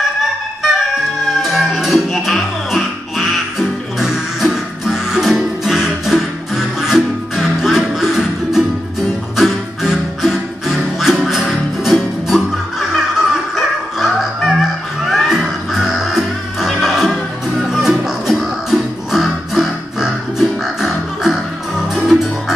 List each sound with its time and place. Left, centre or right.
0.2 s music: centre